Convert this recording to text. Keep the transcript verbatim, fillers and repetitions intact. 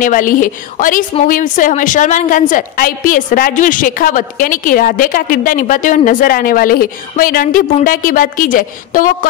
वाली है। और इस मूवी से हमें Salman Khan sir I P S Rajveer Shekhawat यानी कि राधे का किरदार निभाते हुए नजर आने वाले हैं। वहीं रणदीप हुड्डा की बात की जाए तो वो।